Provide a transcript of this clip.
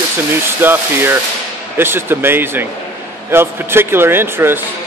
Some new stuff here. It's just amazing. Of particular interest,